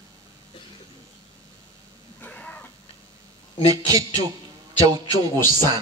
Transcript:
Ni kitu cha uchungu sana.